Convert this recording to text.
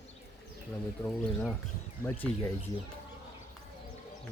એટલે મિત્રો, એને બચી જાય જીવ.